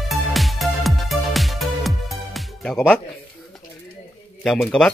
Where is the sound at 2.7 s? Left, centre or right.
Centre.